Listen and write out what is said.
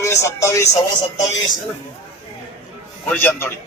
27, 27.25. कोणी थोडी.